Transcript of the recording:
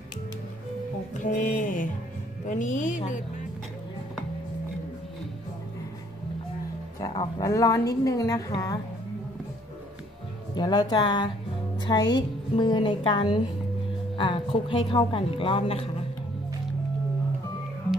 โอเค ตัวนี้หนืดมาก จะออกร้อนๆนิดนึงนะคะ เดี๋ยวเราจะใช้มือในการ คลุกให้เข้ากันอีกรอบนะคะ